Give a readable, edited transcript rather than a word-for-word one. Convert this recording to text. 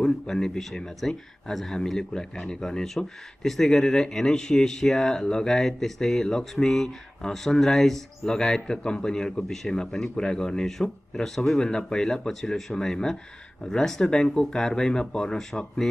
हुन् भन्ने विषयमा चाहिँ आज हामीले कुराकानी गर्नेछौँ। त्यस्तै गरेर एनआइसी एसिया लगायत त्यस्तै लक्ष्मी सनराइज लगायतका कम्पनीहरूको विषयमा पनि कुरा गर्नेछौँ। र सबैभन्दा पहिला पछिल्लो समयमा राष्ट्र ब्याङ्कको कारबाहीमा पर्न सक्ने।